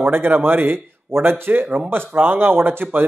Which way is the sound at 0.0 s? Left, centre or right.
Right.